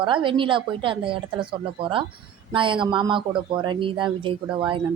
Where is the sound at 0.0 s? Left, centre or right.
Centre.